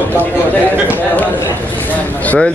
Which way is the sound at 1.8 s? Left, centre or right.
Centre.